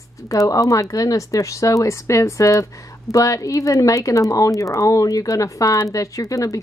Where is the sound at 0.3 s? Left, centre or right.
Left.